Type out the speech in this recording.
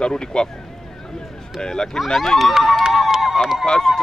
Tarudi kwako. Lakini na nyinyi hampaswi.